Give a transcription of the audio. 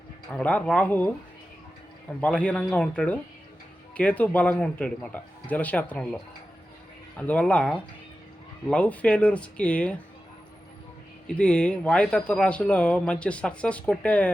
అక్కడ రాహు బలహీనంగా ఉంటాడు, కేతు బలంగా ఉంటాడు అన్నమాట జలక్షేత్రంలో. అందువల్ల లవ్ ఫెయిల్యూర్స్కి ఇది వాయుతత్వ రాశిలో మంచి సక్సెస్ కొట్టే.